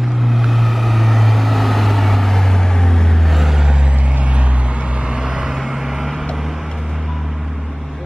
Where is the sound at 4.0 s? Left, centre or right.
Right.